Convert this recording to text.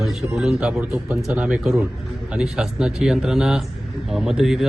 बोलून ताबडतोब पंचनामे करून आणि शासनाची यंत्रणा मदतीला.